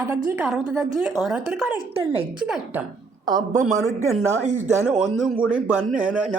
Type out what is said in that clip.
അതജ്ജി കറുത്തതജ്ജി ഓരോരുത്തർക്കും ഓരോ ഇഷ്ടമല്ലേ, ഇച്ചിതാ ഇഷ്ടം. അപ്പം മറക്കണ്ട, ഈ സ്ഥലം ഒന്നും കൂടി പറഞ്ഞുതരാം.